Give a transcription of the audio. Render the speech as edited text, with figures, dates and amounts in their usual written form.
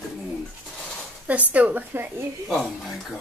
The moon. They're still looking at you. Oh my God.